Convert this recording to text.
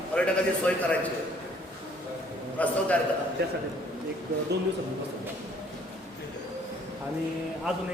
पर्यटकाची सोय करायची आहे. प्रस्ताव तयार करा. त्यासाठी एक 2 दिवसात प्रस्ताव आणि अजून.